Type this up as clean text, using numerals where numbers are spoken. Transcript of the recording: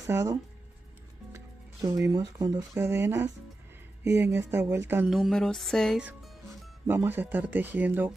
Subimos con 2 cadenas y en esta vuelta número 6 vamos a estar tejiendo